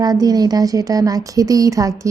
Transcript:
সারাদিন এটা সেটা না খেতেই থাকি।